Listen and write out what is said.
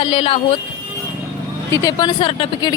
चाललेलो आहोत. तिथे पण सर्टिफिकेट.